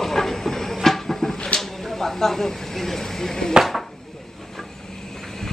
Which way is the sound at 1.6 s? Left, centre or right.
Centre.